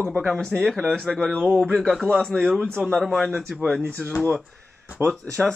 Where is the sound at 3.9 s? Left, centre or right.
Centre.